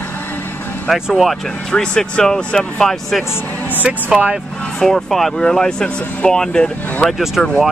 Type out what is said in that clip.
Thanks for watching. 360-756-6545. We are licensed, bonded, registered.